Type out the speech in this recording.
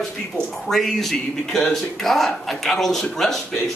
people crazy because I got all this address space.